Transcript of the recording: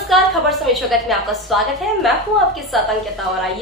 नमस्कार, खबर समय जगत में आपका स्वागत है। मैं हूं आपके साथ अंकिता और आइए।